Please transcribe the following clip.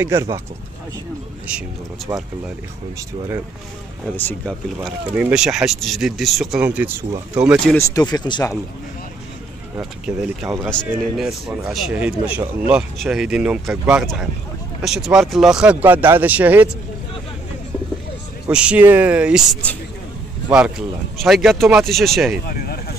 Igga rbaquq? 20 duru. 20 duru, تبارك الله الإخوان, mamec twaram. Ad as-igg Ṛebbi lbaraka. Lmuhim, maca ḥajet jdid di ssuq, ad awem-t-id-ṣewwareɣ. Tawmat-inu s التوفيق إن شاء الله. Aqa kadalik ɛawed ɣas ananas, ixwan, ɣas cahid, ما شاء الله. Cahid inna-wem qa ggaɣ-d ɛad. Maca تبارك الله, xa ggaɣ-d ɛad cahid. Kulci yestef. تبارك الله. Cḥal igga ṭumaṭic a Cahid?